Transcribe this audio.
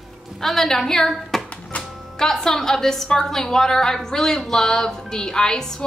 And then down here, got some of this sparkling water. I really love the ice.